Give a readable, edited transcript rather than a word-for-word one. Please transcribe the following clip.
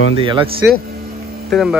வந்து இழைச்சி திரும்ப.